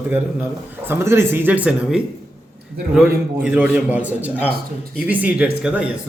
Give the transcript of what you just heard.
గారు ఉన్నారు. సంపత్ గారు, ఈ సీజెడ్స్ అవి? ఇది రోడియం బాల్స్ వచ్చాయి. ఇవి సీజెడ్స్ కదా? ఎస్.